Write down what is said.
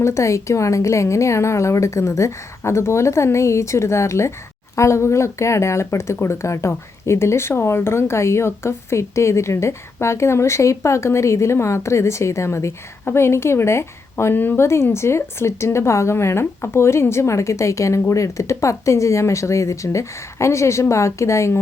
നമ്മൾ തയ്ക്കുവാണെങ്കിൽ എങ്ങനെയാണോ അളവെടുക്കുന്നത് അതുപോലെ തന്നെ ഈ ചുരിദാറിൽ അളവുകളൊക്കെ അടയാളപ്പെടുത്തി കൊടുക്കുക കേട്ടോ. ഇതിൽ ഷോൾഡറും കൈയും ഒക്കെ ഫിറ്റ് ചെയ്തിട്ടുണ്ട്. ബാക്കി നമ്മൾ ഷേപ്പാക്കുന്ന രീതിയിൽ മാത്രം ഇത് ചെയ്താൽ മതി. അപ്പോൾ എനിക്കിവിടെ 9 ഇഞ്ച് സ്ലിറ്റിന്റെ ഭാഗം വേണം. അപ്പോൾ 1 ഇഞ്ച് മടക്കി തയ്ക്കാനും കൂടി എടുത്തിട്ട് 10 ഇഞ്ച് ഞാൻ മെഷർ ചെയ്തിട്ടുണ്ട്. അതിനുശേഷം ബാക്കി ഇതാ.